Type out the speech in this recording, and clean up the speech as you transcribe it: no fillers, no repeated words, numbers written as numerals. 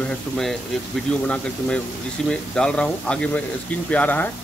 है सो मैं एक वीडियो बना करके मैं इसी में डाल रहा हूँ, आगे मैं स्क्रीन पे आ रहा है।